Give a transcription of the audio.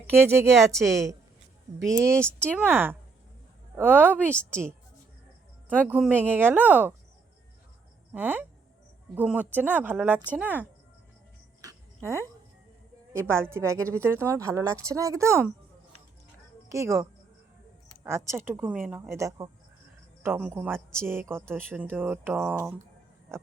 কে জেগে আছে? বৃষ্টি মা, ও বৃষ্টি, তোমার ঘুম ভেঙে গেল? হ্যাঁ, ঘুম হচ্ছে না, ভালো লাগছে না? হ্যাঁ, এই বালতি ব্যাগের ভিতরে তোমার ভালো লাগছে না একদম? কি গো? আচ্ছা একটু ঘুমিয়ে নাও। এই দেখো টম ঘুমাচ্ছে, কত সুন্দর টম।